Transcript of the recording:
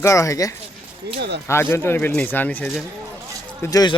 કરો હે કે? હા, જો ને પેલી નિશાની છે. તો જોઈ.